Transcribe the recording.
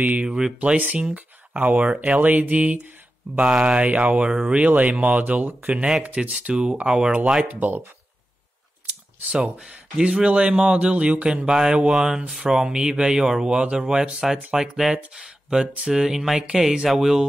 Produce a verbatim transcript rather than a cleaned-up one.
Be replacing our L E D by our relay module connected to our light bulb. So this relay module, you can buy one from eBay or other websites like that, but uh, in my case I will